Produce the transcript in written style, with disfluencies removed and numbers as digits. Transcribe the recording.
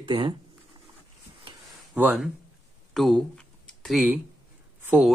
देखते हैं 1 2 3 4।